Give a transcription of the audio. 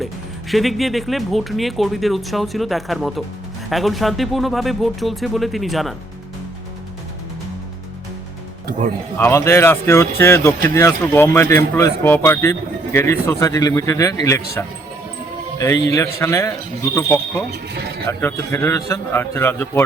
সেদিক দিয়ে দেখলে ভোট নিয়ে কর্মীদের উৎসাহ ছিল দেখার মতো। এখন শান্তিপূর্ণভাবে ভোট চলছে বলে তিনি জানান। আমাদের আজকে হচ্ছে দক্ষিণ Dinajpur Government Employees Cooperative Credit Society লিমিটেডের ইলেকশন। এই ইলেকশনে দুটো পক্ষ, একটা হচ্ছে ফেডারেশন আর হচ্ছে রাজ্য।